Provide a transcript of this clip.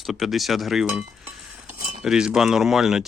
150 гривень. Різьба нормальна.